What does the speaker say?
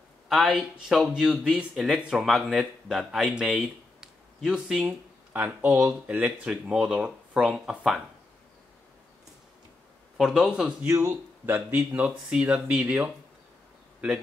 I showed you this electromagnet that I made using an old electric motor from a fan. For those of you that did not see that video, let